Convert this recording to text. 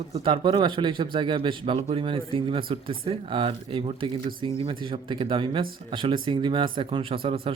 তো তারপরেও আসলে এইসব জায়গায় বেশ ভালো পরিমাণে চিংড়ি মাছ উঠতেছে। আর এই মুহূর্তে কিন্তু চিংড়ি মাছই সব থেকে দামি মাছ। আসলে চিংড়ি মাছ এখন সচরাচর।